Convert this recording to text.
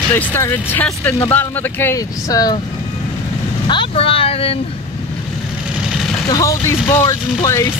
They started testing the bottom of the cage, so I'm riding to hold these boards in place.